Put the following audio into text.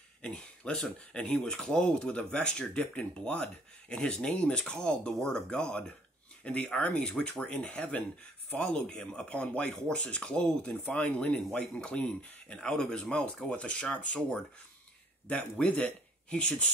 And listen, and he was clothed with a vesture dipped in blood, and his name is called the Word of God. And the armies which were in heaven followed him upon white horses, clothed in fine linen, white and clean. And out of his mouth goeth a sharp sword, that with it he should